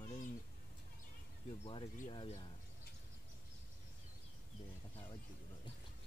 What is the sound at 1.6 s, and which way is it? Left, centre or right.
Speech, left.